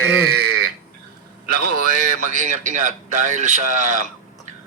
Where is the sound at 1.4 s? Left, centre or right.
Right.